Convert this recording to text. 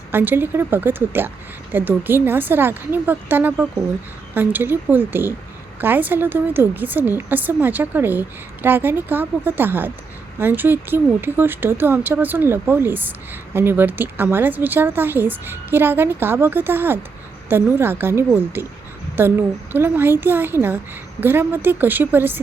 अंजलीकडे बघत होत्या. त्या दोघींना असं रागाने बघताना बघून अंजली बोलते, काय झालं? तुम्ही दोघीजणी असं माझ्याकडे रागाने का बघत आहात? अंजू, इतकी मोठी गोष्ट तू आमच्यापासून लपवलीस आणि वरती आम्हालाच विचारत आहेस की रागाने का बघत आहात? तनू रागाने बोलते. तनू, तुला माहिती आहे ना घरामध्ये कशी परिस्थिती?